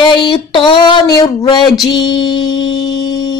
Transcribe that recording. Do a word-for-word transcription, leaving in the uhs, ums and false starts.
الشيطان الرجيم.